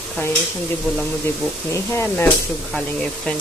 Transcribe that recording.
खाए। संदीप बोला मुझे भूख नहीं है, मैं और शिव खा लेंगे फ्रेंच।